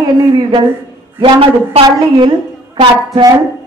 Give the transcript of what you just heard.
எண்ணுகிறீர்கள்? எமது பள்ளியில் கற்றல்,